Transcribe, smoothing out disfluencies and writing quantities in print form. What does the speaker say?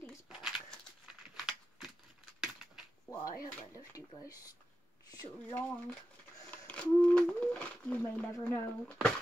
These back. Why have I left you guys so long? Ooh, you may never know.